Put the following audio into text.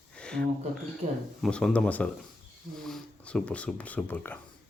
நமக்கு பிடிக்காது. நம்ம சொந்த மசாலா. சூப்பர் சூப்பர் சூப்பர்க்கா.